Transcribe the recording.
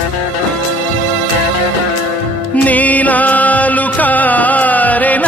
నీలాలు కారె.